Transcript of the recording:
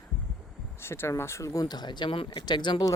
সেটার মাসুল গুনতে হয়। যেমন একটা এক্সাম্পল।